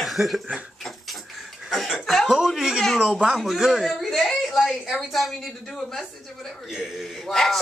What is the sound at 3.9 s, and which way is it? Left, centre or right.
A man's voice, centre.